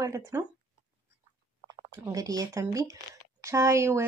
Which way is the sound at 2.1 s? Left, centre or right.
Right.